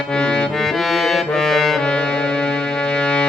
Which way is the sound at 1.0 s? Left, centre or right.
Centre.